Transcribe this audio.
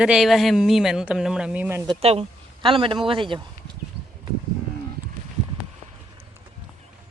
ઘરે આવ્યા હે મહેમાન. હું તમને હમણાં મહેમાન બતાવું. હાલો મેડમ, ઊભા થઈ જાઓ.